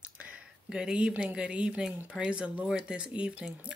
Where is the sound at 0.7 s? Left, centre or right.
Centre.